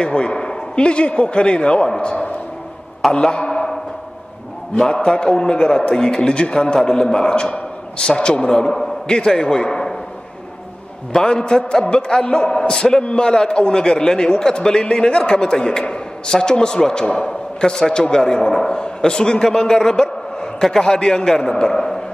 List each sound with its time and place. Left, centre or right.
0.0 s a man's voice: left
4.7 s a man's voice: centre
11.1 s a man's voice: left